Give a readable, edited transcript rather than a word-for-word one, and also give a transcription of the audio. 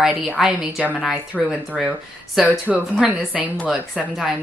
I am a Gemini through and through, so to have worn the same look 7 times.